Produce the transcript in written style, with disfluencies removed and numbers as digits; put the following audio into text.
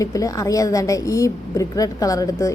ലിപ്പിൽ അറിയാതെ തന്നെ ഈ brick red colour എടുത്ത്.